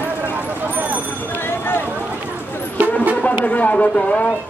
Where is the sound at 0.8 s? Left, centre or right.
Right.